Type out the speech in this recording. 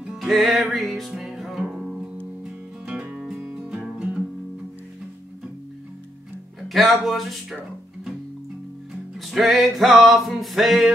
Carries me home. Now cowboys are strong, but strength often fails.